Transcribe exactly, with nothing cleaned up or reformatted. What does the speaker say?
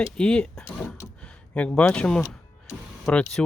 І, як бачимо, працює.